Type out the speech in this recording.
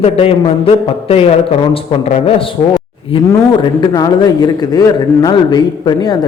இந்த டைம் வந்து 10:15க்கு அனௌன்ஸ் பண்ணுறாங்க. ஸோ இன்னும் 2 நாள் தான் இருக்குது. 2 நாள் வெயிட் பண்ணி அந்த